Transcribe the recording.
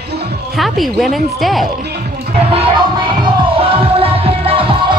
Happy Women's Day.